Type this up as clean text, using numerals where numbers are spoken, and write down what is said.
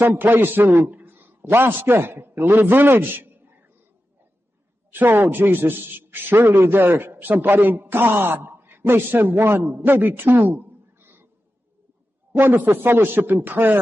Someplace in Alaska, in a little village. So, Jesus, surely there's somebody, God may send one, maybe two. Wonderful fellowship in prayer.